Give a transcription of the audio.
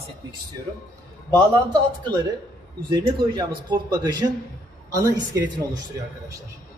Bahsetmek istiyorum. Bağlantı atkıları üzerine koyacağımız port bagajın ana iskeletini oluşturuyor arkadaşlar.